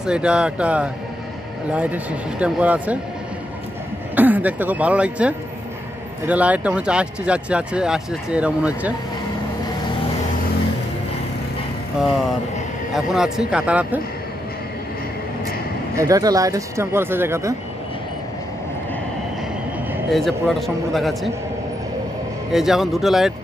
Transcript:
এটা একটা লাইটের সিস্টেম করা আছে, দেখতে খুব ভালো লাগছে। এটা লাইটটা মনে হচ্ছে আসছে যাচ্ছে আসছে আসছে যাচ্ছে এরকম মনে হচ্ছে। আর এখন আছি কাতারাতে। এটা একটা লাইটের সিস্টেম করা আছে জায়গাতে। এই যে পুরোটা সম্পূর্ণ দেখাচ্ছি। এই যে এখন দুটো লাইট।